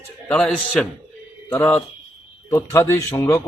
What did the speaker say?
তারা এসছেন, তারা তথ্যাদি সংগ্রহ।